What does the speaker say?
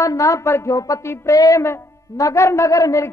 ना परख्यो पति प्रेम, नगर नगर।